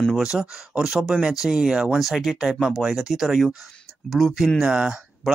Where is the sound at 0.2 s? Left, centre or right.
Centre.